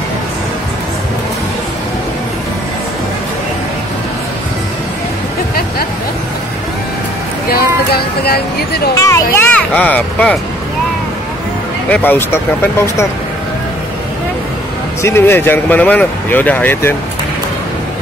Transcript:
Jangan tegang-tegang gitu dong. Ayah. Apa? Pak Ustadz, ngapain Pak Ustadz? Sini, jangan kemana-mana. Ya udah, ayo Tian.